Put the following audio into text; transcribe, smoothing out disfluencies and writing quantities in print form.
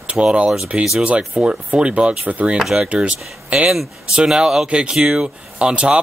$12 a piece. It was like 40 bucks for 3 injectors. And so now LKQ, on top